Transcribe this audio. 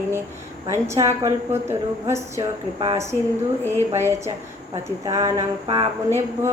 বাঞ্ছাকল্পতরুভ্যশ্চ কৃপা সিন্ধু এব চ পতিতানাং পাবনেভ্যো।